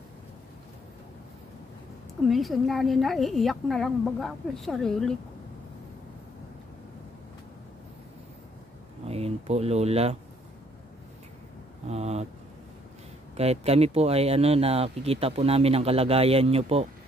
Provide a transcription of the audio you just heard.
Minsan nga ni naiiyak na lang baga ako sa sarili ko. Ayun po, Lola. Kahit kami po ay ano, nakikita po namin ang kalagayan nyo po.